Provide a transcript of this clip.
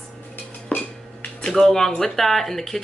To go along with that in the kitchen.